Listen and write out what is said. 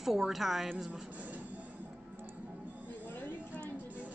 4 times before. Wait, what are you trying to do?